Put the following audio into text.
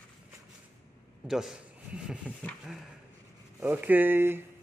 Jos. Oke.